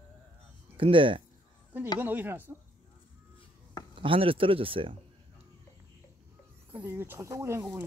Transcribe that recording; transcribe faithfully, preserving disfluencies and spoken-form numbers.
근데 근데 이건 어디서 났어? 하늘에서 떨어졌어요. 근데 이거 철석으로 된 거 보니까.